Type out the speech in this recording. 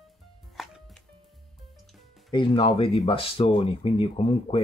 E il 9 di bastoni, quindi comunque